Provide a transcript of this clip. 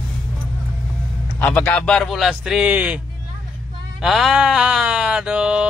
Apa kabar Bu Lastri? Aduh.